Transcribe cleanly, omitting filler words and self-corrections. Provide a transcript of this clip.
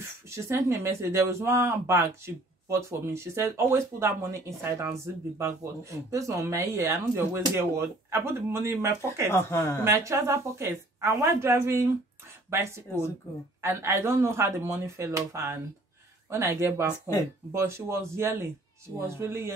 She sent me a message. There was one bag she bought for me. She said, always put that money inside and zip the bag. But based on my ear, I know they always hear word. I put the money in my pocket, in my trouser pocket. And while driving bicycle, and I don't know how the money fell off. And when I get back home, but she was yelling. She was really yelling.